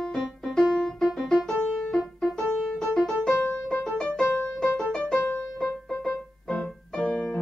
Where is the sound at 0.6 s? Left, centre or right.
Centre.